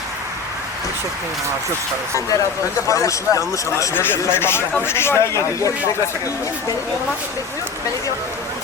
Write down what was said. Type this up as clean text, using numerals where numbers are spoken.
Teşekkür ederim abi. Çok sağ olun. Ben de paylaşın. Yanlış anlaşılıyor. Belediye.